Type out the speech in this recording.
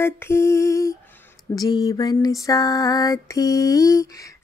साथी, जीवन साथी।